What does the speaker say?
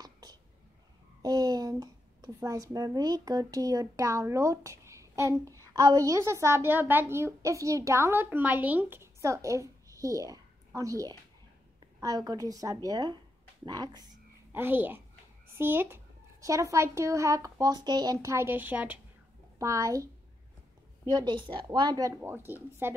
And device memory, go to your download, and I will use a Sabia, but if you download my link, so if here on here, I will go to Sabia Max, and here, see it? Shadow Fight 2 Hack Bosque and Tiger Shot by Mutesa, 100 working, 7.